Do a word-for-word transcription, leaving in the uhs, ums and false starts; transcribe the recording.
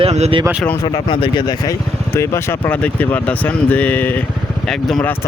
আমি যদি এই পাশের অংশটা আপনাদেরকে দেখাই, তো এই পাশে আপনারা দেখতে পারতেছেন যে একদম রাস্তা।